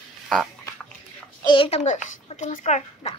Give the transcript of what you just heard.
Ah. Tunggu, pakai masker. Dah.